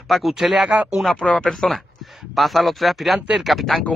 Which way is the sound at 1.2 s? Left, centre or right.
Centre.